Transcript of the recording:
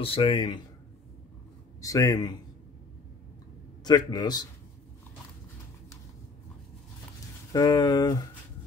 The same thickness.